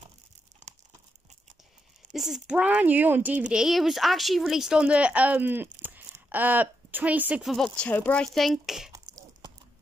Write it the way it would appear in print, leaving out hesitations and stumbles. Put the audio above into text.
This is brand new on DVD. It was actually released on the 26th of October, I think.